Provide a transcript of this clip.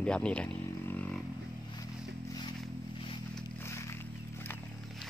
แบบนี้แหละนี่